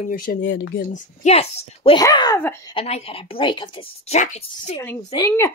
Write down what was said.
Your shenanigans. Yes, we have! And I've had a break of this jacket stealing thing.